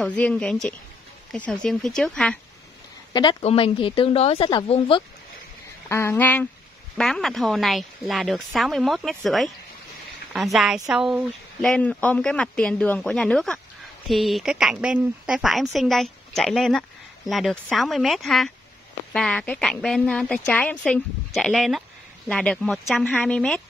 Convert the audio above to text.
Sầu riêng kìa anh chị, cây sầu riêng phía trước ha. Cái đất của mình thì tương đối rất là vuông vức, ngang bám mặt hồ này là được 61,5 m, dài sâu lên ôm cái mặt tiền đường của nhà nước á, thì cái cạnh bên tay phải em Sinh đây chạy lên á là được 60 m ha. Và cái cạnh bên tay trái em Sinh chạy lên á là được 120 m.